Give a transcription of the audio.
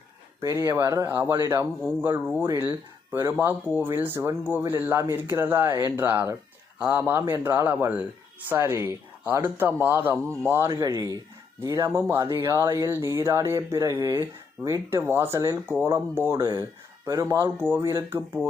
பெரியவர் அவளிடம், உங்கள் ஊரில் பெருமாள் கோவில், சிவன் கோவில் எல்லாம் இருக்கிறதா என்றார். ஆமாம் என்றாள் அவள். சரி, அடுத்த மாதம் மார்கழி. தினமும் அதிகாலையில் நீராடிய பிறகு வீட்டு வாசலில் கோலம் போடு. பெருமாள் கோவிலுக்கு போய்.